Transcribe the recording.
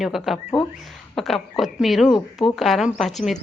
ఒక కప్పు కొత్తిమీర, ఉప్పు, కారం, పచ్చిమిర్చి.